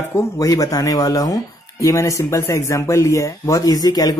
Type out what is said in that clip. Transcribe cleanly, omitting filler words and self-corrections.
आपको वही बताने वाला हूँ। ये मैंने सिंपल सा एग्जांपल लिया है, बहुत इजी।